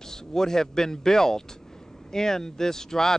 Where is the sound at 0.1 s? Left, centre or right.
Centre.